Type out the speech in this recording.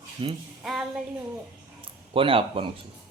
હમ? કોને આપવાનું છે?